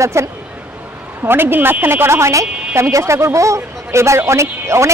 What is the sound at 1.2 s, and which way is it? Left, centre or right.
Speech, right.